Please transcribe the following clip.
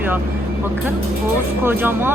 Bakın koskocaman.